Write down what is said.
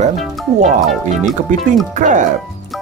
Wow, ini kepiting crab.